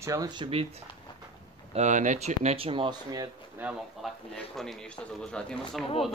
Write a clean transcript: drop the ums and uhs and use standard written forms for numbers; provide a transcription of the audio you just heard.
Challenge će bit, nećemo smjet, nemamo onak mlijeko ni ništa za ublažavati, imamo samo vodu.